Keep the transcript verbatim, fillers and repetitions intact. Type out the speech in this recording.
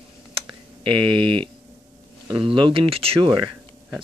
A Logan Couture.